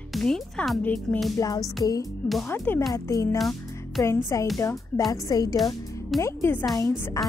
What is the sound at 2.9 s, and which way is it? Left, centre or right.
Speech, left.